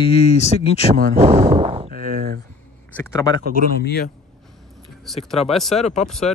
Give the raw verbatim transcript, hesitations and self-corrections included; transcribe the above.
E seguinte, mano, é... você que trabalha com agronomia, você que trabalha, é sério, papo sério.